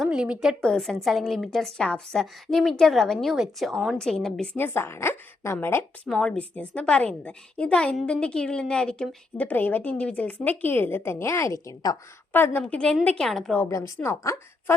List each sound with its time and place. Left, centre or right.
0.1 s a woman's voice: centre
0.6 s a woman's voice: centre
3.3 s speech: centre
3.9 s a woman's voice: centre
4.5 s a woman's voice: left
6.1 s a woman's voice: centre
9.5 s a woman's voice: left
12.3 s a woman's voice: left
12.6 s a woman's voice: centre
13.7 s a woman's voice: left